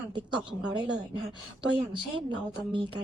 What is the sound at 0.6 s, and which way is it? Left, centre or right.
Speech, centre.